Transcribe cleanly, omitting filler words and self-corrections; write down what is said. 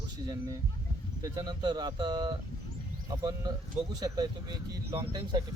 कृषीजन्य. त्याच्यानंतर आता आपण बघू शकताय तुम्ही की लॉंग टाईमसाठी.